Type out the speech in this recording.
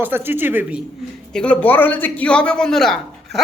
অবস্থা চিচি বেবি, এগুলো বড় হলে যে কি হবে বন্ধুরা।